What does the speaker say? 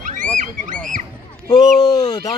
ཨོ་ད།